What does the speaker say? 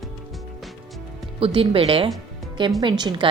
ಉದ್ದಿನಬೇಳೆ, ಕೆಂಪು.